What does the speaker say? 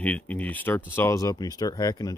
And you start the saws up and you start hacking and